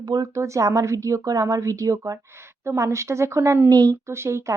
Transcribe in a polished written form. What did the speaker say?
বলতো যে আমার ভিডিও কর, আমার ভিডিও কর। তো মানুষটা যখন আর নেই, তো সেই।